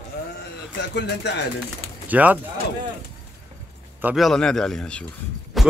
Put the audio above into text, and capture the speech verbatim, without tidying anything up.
آه كلهن تعالن. جد؟ طب يلا نادي عليها نشوف.